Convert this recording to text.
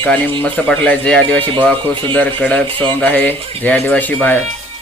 आणि मस्त पाठवलं आहे. जय आदिवासी भावा, खूप सुंदर कडक सॉन्ग आहे. जय आदिवासी भाई.